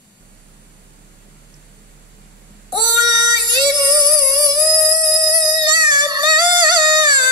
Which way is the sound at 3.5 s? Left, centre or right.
Centre.